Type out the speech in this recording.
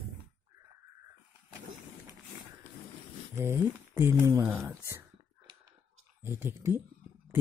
এই তিমি মাছ, এটি একটি।